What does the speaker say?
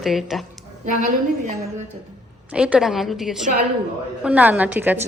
এটা রাঙালু নিবি? রাঙালু আছে তো। এই তো রাঙালু দিয়েছো। আলু। ও না না ঠিক আছে।